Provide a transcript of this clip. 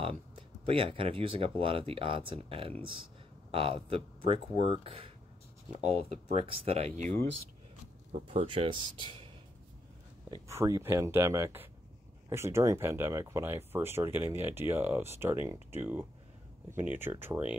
But yeah, kind of using up a lot of the odds and ends. The brickwork and all of the bricks that I used were purchased like pre-pandemic, actually during pandemic, when I first started getting the idea of starting to do like miniature terrain.